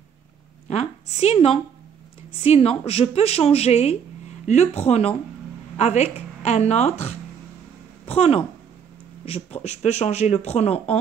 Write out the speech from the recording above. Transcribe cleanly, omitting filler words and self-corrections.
Hein? Sinon, je peux changer le pronom avec un autre pronom. Je peux changer le pronom on.